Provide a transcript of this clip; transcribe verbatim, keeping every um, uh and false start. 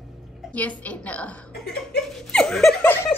Yes, Edna.